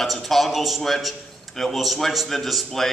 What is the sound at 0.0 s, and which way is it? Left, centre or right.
A man's voice, centre.